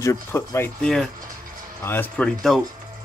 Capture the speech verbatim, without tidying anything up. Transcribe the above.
Put right there. Uh, that's pretty dope.